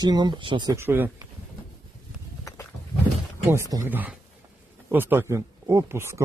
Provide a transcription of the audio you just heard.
Чином, зараз, якщо я ось так, да. Ось так він опускає.